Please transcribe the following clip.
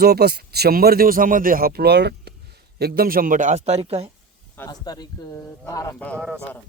जवळपास 100 दिवसामध्ये हा प्लॉट एकदम 100. आज तारीख काय? आज तारीख 12.